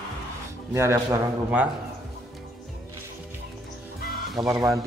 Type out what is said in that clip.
Ini area belakang rumah. Kamar mandi.